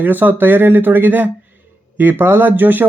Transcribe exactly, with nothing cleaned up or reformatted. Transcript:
ಇಳಿಸೋ ತಯಾರಿಯಲ್ಲಿ ತೊಡಗಿದೆ. ಈ ಪ್ರಹ್ಲಾದ್ ಜೋಶಿ.